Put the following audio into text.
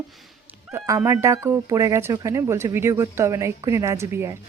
তো আমার ডাকও পড়ে গেছে ওখানে, বলছে ভিডিও করতে হবে না, এক্ষুনি নাচবি আয়।